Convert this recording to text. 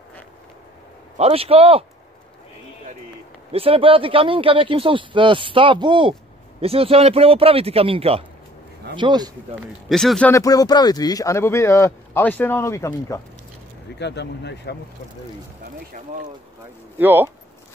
Maruško! My se nepojďme ty kamínka, v jakým jsou stavu. Jestli to třeba nepůjde opravit ty kamínka. Čus. Jestli to třeba nepůjde opravit, víš, anebo by Aleš se na nový kamínka. Říkám, tam možná je šamot v prdeli. Tam je šamot. Jo.